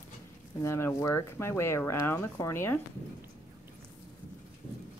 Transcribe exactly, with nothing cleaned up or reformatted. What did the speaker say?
And then I'm gonna work my way around the cornea.